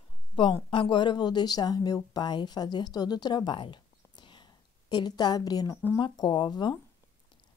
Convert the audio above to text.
Bom, agora eu vou deixar meu pai fazer todo o trabalho. Ele tá abrindo uma cova.